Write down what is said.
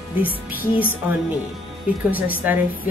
This peace on me because I started